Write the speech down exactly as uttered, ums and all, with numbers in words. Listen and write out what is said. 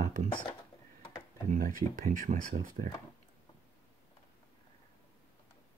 Happens. Didn't actually pinch myself there.